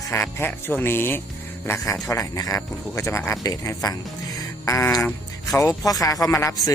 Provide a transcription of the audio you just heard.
คาแพะช่วงนี้ราคาเท่าไหร่นะครับ คุณครูก็จะมาอัปเดตให้ฟัง เขาพ่อค้าเขามารับซื้อ